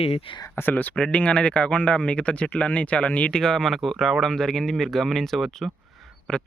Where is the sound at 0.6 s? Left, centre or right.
Left.